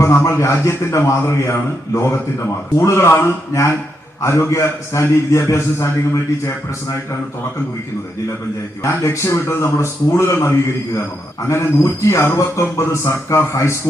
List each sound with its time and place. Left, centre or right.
0.3 s a man's voice: left
8.8 s a man's voice: left